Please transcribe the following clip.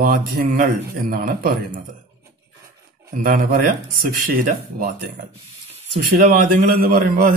വാദ്യങ്ങൾ എന്നാണ് പറയുന്നത്. എന്താണ് പറയാ? സുഷിരവാദ്യങ്ങൾ. സുഷിരവാദ്യങ്ങൾ എന്ന് പറയുമ്പോൾ